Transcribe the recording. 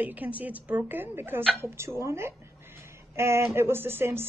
You can see it's broken because Hope chew on it, and it was the same.